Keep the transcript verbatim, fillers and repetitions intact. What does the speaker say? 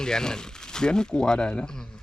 เดือนนั่น เดือนกว่าได้นะ อืม